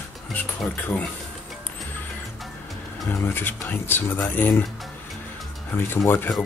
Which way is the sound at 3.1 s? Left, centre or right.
Left.